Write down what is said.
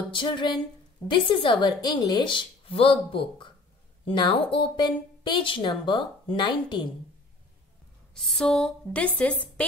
Children, this is our English workbook. Now open page number 19. So this is page